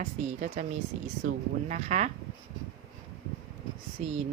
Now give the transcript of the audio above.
สีก็จะมี40นะคะ 4